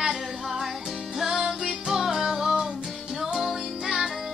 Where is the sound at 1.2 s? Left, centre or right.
Centre.